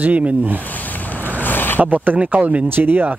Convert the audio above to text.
Min, a botanical min chih dia.